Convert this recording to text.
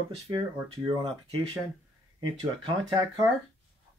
Troposphere or to your own application into a contact card.